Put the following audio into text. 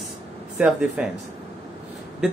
Self-defense. The